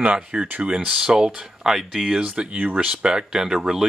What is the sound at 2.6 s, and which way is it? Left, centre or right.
Speech, right.